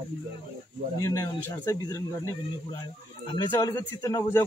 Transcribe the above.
निर्णय अनुसार चाहिँ वितरण गर्ने भन्ने कुरा आयो। हामीले चाहिँ अलिकति चित्त नबुझाएको।